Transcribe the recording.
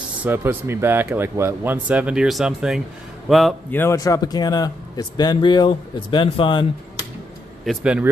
So that puts me back at like, what, 170 or something? Well, you know what, Tropicana? It's been real. It's been fun. It's been real.